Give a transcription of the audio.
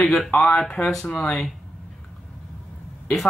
Pretty good. I personally, if